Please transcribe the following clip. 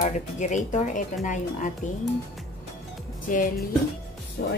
Refrigerator. Ito na yung ating jelly. So,